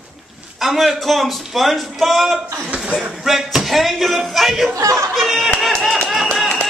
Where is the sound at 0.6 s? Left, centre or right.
Centre.